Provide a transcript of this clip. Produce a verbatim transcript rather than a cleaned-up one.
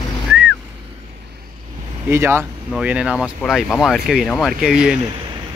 Y ya, no viene nada más por ahí. Vamos a ver qué viene, vamos a ver qué viene.